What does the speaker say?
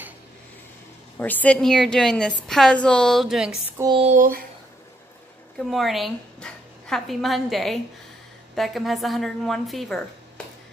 We're sitting here doing this puzzle, doing school. Good morning. Happy Monday. Beckham has 101 fever.